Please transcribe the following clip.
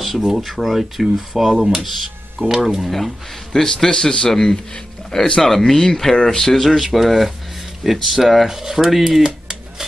Try to follow my score line. This is it's not a mean pair of scissors, but it's pretty.